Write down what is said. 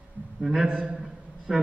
The next set.